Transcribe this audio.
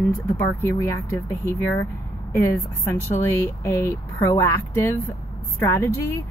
The barky reactive behavior is essentially a proactive strategy.